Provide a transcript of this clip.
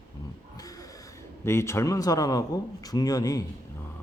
근데 이 젊은 사람하고 중년이